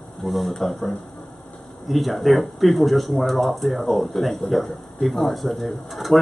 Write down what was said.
Going on the time frame? Anytime, people just want it off their thing, Oh, okay, I yeah. gotcha. People, I said they,